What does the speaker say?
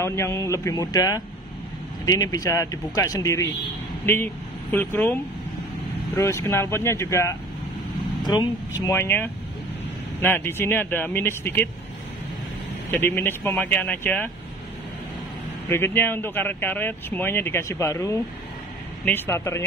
Tahun yang lebih muda, jadi ini bisa dibuka sendiri. Ini full chrome, terus knalpotnya juga chrome semuanya. Nah, di sini ada minus sedikit, jadi minus pemakaian aja. Berikutnya untuk karet-karet semuanya dikasih baru. Ini starternya.